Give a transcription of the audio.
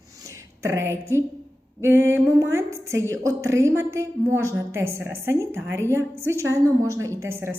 Третій момент — це є отримати можна tessera sanitaria, звичайно, можна і tessera.